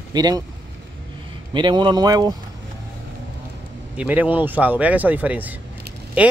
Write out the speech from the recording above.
Miren, miren uno nuevo y miren uno usado. Vean esa diferencia.